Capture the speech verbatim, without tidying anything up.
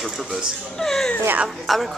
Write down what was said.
For purpose. Yeah, I, I record.